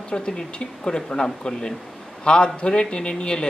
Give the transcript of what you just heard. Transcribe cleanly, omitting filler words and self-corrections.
তিনি ঠিক করে প্রণাম করলেন, হাত ধরে টেনে নিয়ে এলেন।